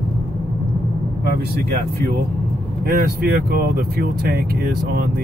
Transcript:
Obviously got fuel. In this vehicle, the fuel tank is on the